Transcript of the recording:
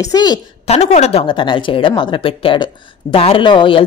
తను కూడా దొంగతనాలు చేయడం మొదలుపెట్టాడు. దారిలో.